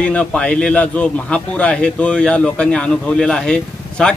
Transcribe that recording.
न पाहिलेला जो महापूर आहे तो या लोकांनी अनुभवलेला आहे. 60